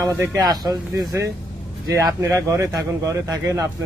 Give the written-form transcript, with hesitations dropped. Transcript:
আমাদেরকে আশ্বাস দিয়েছে যে আপনারা ঘরে থাকুন, ঘরে থাকেন। আপনি।